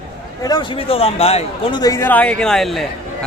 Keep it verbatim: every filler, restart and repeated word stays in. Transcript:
এটাও সীমিত দাম ভাই, কোনো ঈদের আগে কেনা এলে।